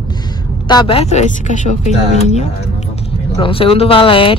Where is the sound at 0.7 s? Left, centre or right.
Centre.